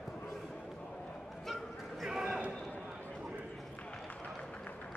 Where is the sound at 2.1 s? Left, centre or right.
Centre.